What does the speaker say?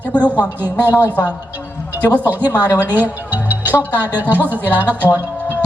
ฉันไม่รู้ความจริงแม่เล่าให้ฟัง จุดประสงค์ที่มาในวันนี้ ต้องการเดินทางเข้าสู่ศิลานคร